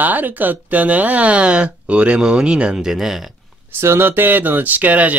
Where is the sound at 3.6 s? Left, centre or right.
Right.